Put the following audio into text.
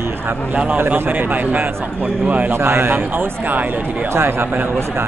ครับ แล้วเราก็ไม่ได้ไปแค่สองคนด้วย เราไปทั้ง Our Skyy เลยทีเดียว ใช่ครับ ไปทาง Our Skyy.